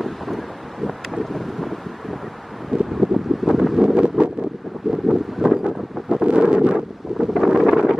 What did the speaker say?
(no speech)